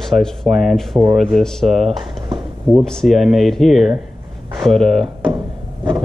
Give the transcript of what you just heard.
Size flange for this whoopsie I made here, but.